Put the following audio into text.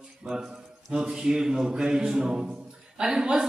But not here, no cage, no. But it was.